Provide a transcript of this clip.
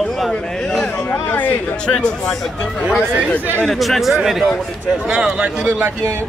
Man. The trenches like a different race. In the trenches with it. No, like he look like he ain't.